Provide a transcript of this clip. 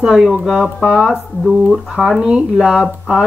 ಸಹಯೋಗ, ಪಾಸ್, ದೂರ್, ಹಾನಿ, ಲಾಭ.